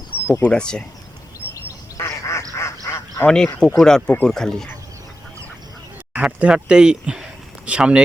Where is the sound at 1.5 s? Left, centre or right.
Left.